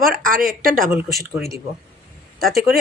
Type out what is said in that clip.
আবার আরও একটা ডাবল ক্রোশেট করে দিব, তাতে করে।